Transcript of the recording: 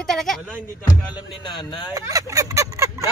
Talaga. Wala, hindi talaga alam ni nanay.